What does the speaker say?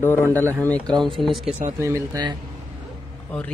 Door handle हमें Chrome finish के साथ में मिलता है। और।